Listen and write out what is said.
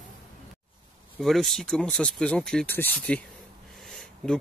Voilà aussi comment ça se présente l'électricité. Donc